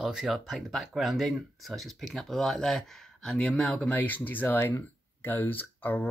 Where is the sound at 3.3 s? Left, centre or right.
Centre.